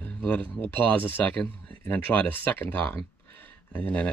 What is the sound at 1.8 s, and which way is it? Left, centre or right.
Speech, left.